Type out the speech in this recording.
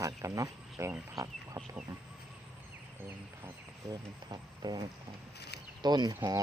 ผักกันเนาะแปลงผักครับผม แปลงผักแปลงผักแปลงผัก ต้นหอ